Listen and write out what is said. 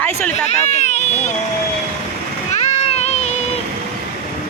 Hi சொல்லு தாத்தாவுக்கு.